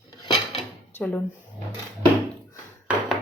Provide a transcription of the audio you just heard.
চলুন।